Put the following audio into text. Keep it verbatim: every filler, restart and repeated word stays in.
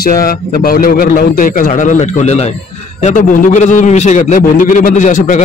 त्या बावल्या वगैरे लावून ते एका झाडाला लटकवलेलं आहे. हे आता भोंदूगिरीचा तुम्ही विषय घेतलाय, भोंदूगिरीमध्ये जे अशा प्रकार.